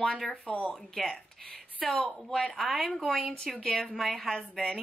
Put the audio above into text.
Wonderful gift. So what I'm going to give my husband,